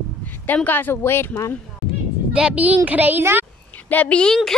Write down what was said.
Them guys are weird, man. They're being crazy. No. They're being